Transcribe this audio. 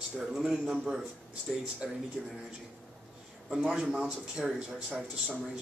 There are a limited number of states at any given energy. When large amounts of carriers are excited to some range